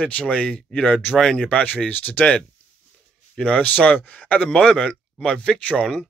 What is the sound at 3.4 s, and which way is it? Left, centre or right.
Speech, left.